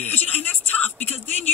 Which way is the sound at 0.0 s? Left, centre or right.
Left.